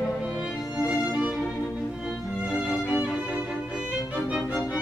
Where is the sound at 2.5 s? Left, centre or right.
Centre.